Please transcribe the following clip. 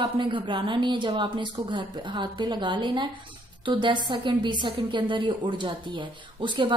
आपने घबराना नहीं है, जब आपने इसको घर पे हाथ पे लगा लेना है तो 10 सेकंड 20 सेकंड के अंदर ये उड़ जाती है। उसके बाद।